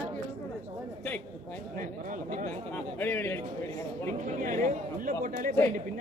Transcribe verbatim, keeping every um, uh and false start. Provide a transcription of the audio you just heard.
Ready ready ready. உள்ள போட்டாலே point.